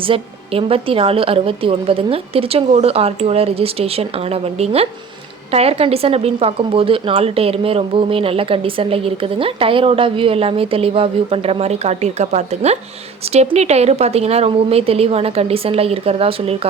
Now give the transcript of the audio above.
8469ங்க. Tiruchengode ஆர்டிஓவில் registration ஆன வண்டிங்க. Tyre condition அப்படின்னு பார்க்கும்போது நாலு டயருமே ரொம்பவுமே நல்ல கண்டிஷனில் இருக்குதுங்க. டயரோட வியூ எல்லாமே தெளிவாக வியூ பண்ணுற மாதிரி காட்டியிருக்க பார்த்துங்க. ஸ்டெப்னி டயரு பார்த்தீங்கன்னா ரொம்பவுமே தெளிவான கண்டிஷனில் இருக்கிறதா சொல்லியிருக்காங்க.